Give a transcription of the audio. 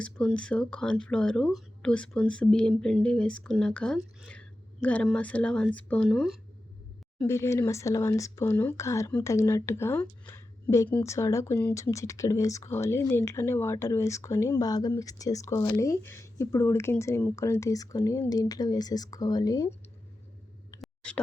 Spoons cornflour, 2 spoons బియ్యం పిండి వేసుకున్నాక గరం మసాలా 1 స్పూను, బిర్యానీ మసాలా 1 స్పూను, కారం తగినట్టుగా, బేకింగ్ సోడా కొంచెం చిటికెడు వేసుకోవాలి. దీంట్లోనే వాటర్ వేసుకొని బాగా మిక్స్ చేసుకోవాలి. ఇప్పుడు ఉడికించిన ముక్కలను తీసుకొని దీంట్లో వేసేసుకోవాలి.